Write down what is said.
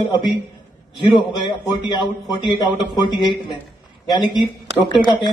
अभी जीरो हो गए 48 आउट ऑफ 48 में। यानी कि डॉक्टर का कहना।